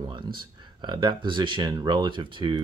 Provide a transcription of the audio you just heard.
Ones. That position relative to